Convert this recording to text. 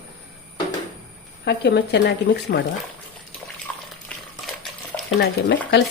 ಹಾಕಿ ಒಮ್ಮೆ ಚೆನ್ನಾಗಿ ಮಿಕ್ಸ್ ಮಾಡುವ. ಚೆನ್ನಾಗಿ ಒಮ್ಮೆ ಕಲಸಿ.